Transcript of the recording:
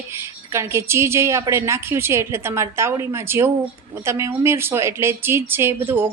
કારણ કે ચીઝ એ આપણે નાખ્યું છે એટલે તમારે તાવડીમાં જેવું તમે ઉમેરશો એટલે ચીઝ છે એ બધું.